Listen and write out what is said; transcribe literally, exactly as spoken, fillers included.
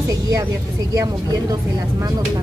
Seguía abierta, seguía moviéndose las manos.